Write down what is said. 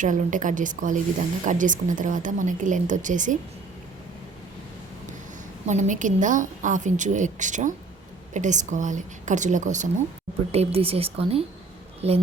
ఉంటే కట్ చేసుకోవాలి. ఈ విధంగా కట్ చేసుకున్న తర్వాత మనకి లెంత్ వచ్చేసి మనమే కింద half inch extra పెట్టేసుకోవాలి ఖర్చుల కోసము. ఇప్పుడు టేప్ తీసేసుకొని లెంత్.